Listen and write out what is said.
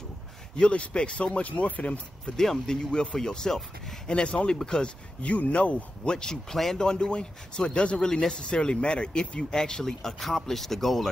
You'll expect so much more for them than you will for yourself. And that's only because you know what you planned on doing, so it doesn't really necessarily matter if you actually accomplish the goal or